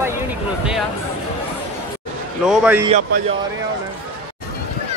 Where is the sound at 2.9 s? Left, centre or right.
Centre.